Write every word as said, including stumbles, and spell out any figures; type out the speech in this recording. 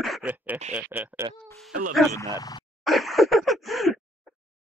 I love doing that.